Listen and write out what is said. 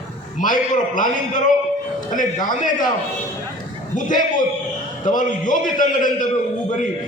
Micro planning કરો અને ગામે ગામ, બૂથે બૂથ તમારું યોગ્ય સંગઠન તમે ઊભું કરી.